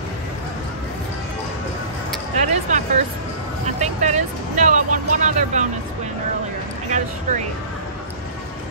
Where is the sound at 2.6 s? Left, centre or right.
Right.